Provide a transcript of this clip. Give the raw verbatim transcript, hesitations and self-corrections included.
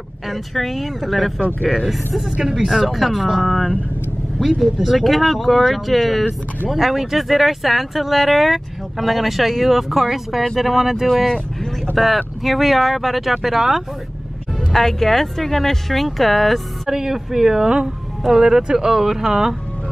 Entering, let it focus. This is gonna be so oh, come much fun. On. We built this Look at how gorgeous. And we just did our Santa letter. I'm not gonna show you, of course, Fer didn't want to do it. But here we are about to drop it off. I guess they're gonna shrink us. How do you feel? A little too old, huh?